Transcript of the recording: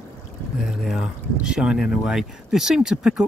There they are, shining away. They seem to pick up